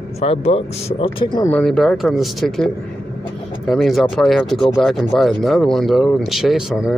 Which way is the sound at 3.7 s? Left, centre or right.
Centre.